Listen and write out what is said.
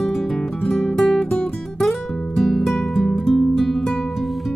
(no speech)